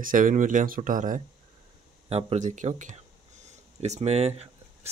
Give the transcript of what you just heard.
7 millions उठा रहा है यहाँ पर देखिए। ओके, इसमें।